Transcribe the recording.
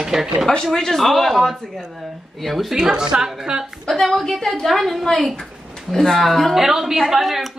Care kit. Or should we just do it all together? Yeah, we should do it all together. Cups? But then we'll get that done in like. Nah. It'll be funner if